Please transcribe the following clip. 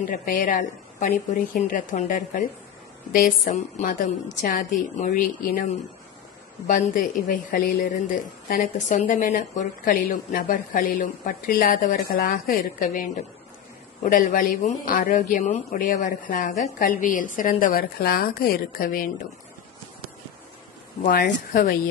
என்ற பெயரால் பணிபுரிகின்ற தொண்டர்கள் தேசம், மதம், ஜாதி, மொழி, இனம், பந்து இவைகளிலிருந்து தனக்கு சொந்தமென பொருட்களிலும் நபர்களிலும் பற்றில்லாதவர்களாக இருக்க வேண்டும். உடல் வலிவும் ஆரோக்கியமும் உடையவர்களாக, கல்வியில் சிறந்தவர்களாக இருக்க வேண்டும். வாழ்க வையகம்.